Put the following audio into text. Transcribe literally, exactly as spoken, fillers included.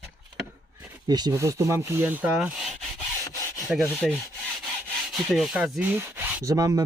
Jeśli po prostu mam klienta, tak jak tutaj przy tej okazji, że mam.